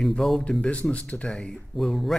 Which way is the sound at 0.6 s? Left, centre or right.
Left.